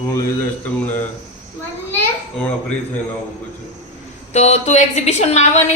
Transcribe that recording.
હું લઈ જઈશ તમને. હમણાં ફ્રી થઈને આવું પછી. તો તું એક્ઝિબિશનમાં આવવાની?